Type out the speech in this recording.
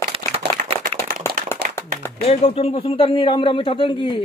बे गौतम बसुमतारीनि राम रामै थाथों।